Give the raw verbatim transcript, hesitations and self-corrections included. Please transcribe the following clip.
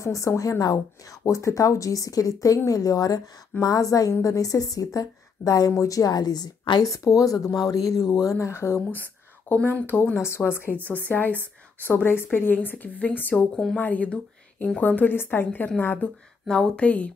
Função renal. O hospital disse que ele tem melhora, mas ainda necessita da hemodiálise. A esposa do Maurílio, Luana Ramos, comentou nas suas redes sociais sobre a experiência que vivenciou com o marido enquanto ele está internado na U T I.